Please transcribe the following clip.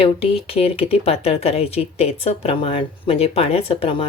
शेवटी खीर किती पातळ करायची त्याचं प्रमाण म्हणजे पाण्याचं प्रमाण.